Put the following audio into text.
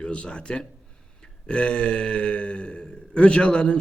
Zaten. Öcalan'ın